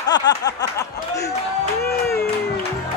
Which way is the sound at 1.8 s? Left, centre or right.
Left.